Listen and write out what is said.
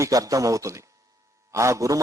మీకు అర్థమవుతుంది. ఆ గురు.